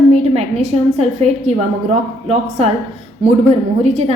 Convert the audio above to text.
मीठ, magnesium sulphate किंवा मग रॉक साल्ट, मूठभर मोहरीचे.